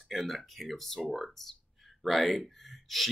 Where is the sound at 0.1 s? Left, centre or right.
Centre.